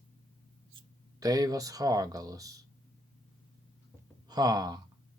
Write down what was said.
Тейвас Хагалас. Ха.